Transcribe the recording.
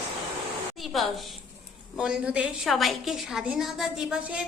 দিবস। বন্ধুদের সবাইকে স্বাধীনতা দিবসের।